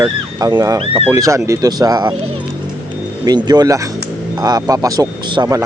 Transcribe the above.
Ang kapulisan dito sa Mendiola, papasok sa Malacañang.